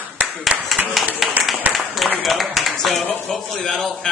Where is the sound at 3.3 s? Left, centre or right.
Centre.